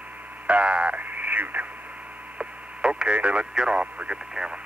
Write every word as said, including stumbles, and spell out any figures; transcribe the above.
Ah, shoot. Okay, let's get off. Forget the camera.